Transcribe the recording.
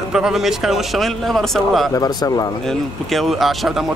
Provavelmente caiu no chão e levaram o celular. Levaram o celular, né? Porque a chave da moto.